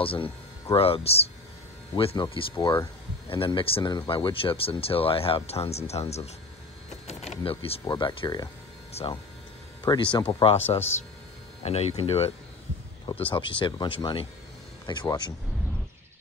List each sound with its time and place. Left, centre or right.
0.0 s speech: centre
11.6 s speech: left
13.3 s speech: centre